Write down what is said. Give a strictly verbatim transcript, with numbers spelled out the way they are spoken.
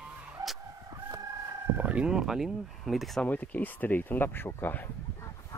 Bom, ali, no, ali no meio dessa moita aqui é estreito, não dá pra chocar.